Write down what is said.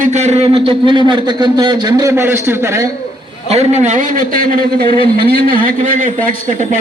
ಮತ್ತು ಕೂಲಿ ಮಾಡ್ತಕ್ಕಂಥ ಜನರು ಬಹಳಷ್ಟು ಇರ್ತಾರೆ. ಅವ್ರು ನಾವು ಯಾವಾಗ ಒತ್ತಾಯ ಮಾಡ್ಬೇಕಂದ್ರೆ, ಅವ್ರ ಒಂದು ಮನೆಯನ್ನ ಹಾಕಿದಾಗ ಟ್ಯಾಕ್ಸ್ ಕಟ್ಟಪ್ಪ.